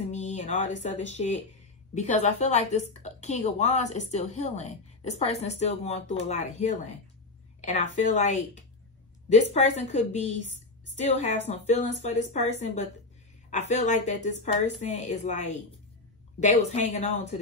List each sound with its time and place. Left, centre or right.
0.1 s a woman's voice: left